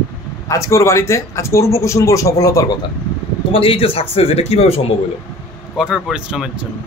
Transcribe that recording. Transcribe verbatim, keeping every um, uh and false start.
আজকে ওর বাড়িতে, আজকে ওর মুখে শুনবো ওর সফলতার কথা। তোমার এই যে সাকসেস, এটা কিভাবে সম্ভব হলো? কঠোর পরিশ্রমের জন্য।